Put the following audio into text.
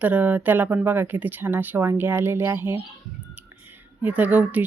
तर त्याला पण बघा किती छान असे वांगे आलेले आहे. इथं गवती.